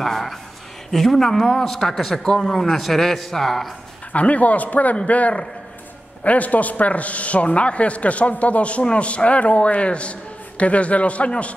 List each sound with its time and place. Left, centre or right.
0.0 s a sound: centre
0.9 s speech: centre
4.1 s a man's voice: left